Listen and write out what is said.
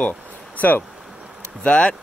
So that